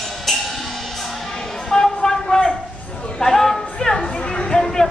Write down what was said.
王万贵，两手一天。